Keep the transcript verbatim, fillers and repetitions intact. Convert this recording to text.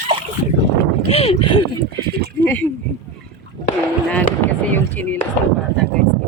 Hinahanap kasi yung chinilas ng bata, guys.